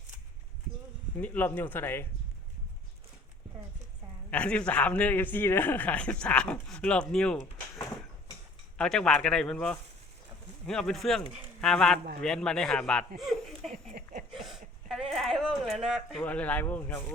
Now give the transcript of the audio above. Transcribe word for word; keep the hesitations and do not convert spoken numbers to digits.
นี่รอบนิ้วเท่าไหร่ ห้าสิบสาม ห้าสิบสามเด้อ FC เด้อห้าสิบสามรอบนิ้ว เอาจักบาทก็ได้แมันบ่ เฮ้ยเอาเป็นเฟืองห้าบาทเหรียญมาได้ห้าบาท อะไรหลายวงแล้วนะ ตัวหลายๆวงครับ